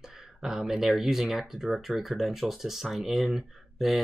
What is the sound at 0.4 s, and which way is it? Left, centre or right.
Speech, centre.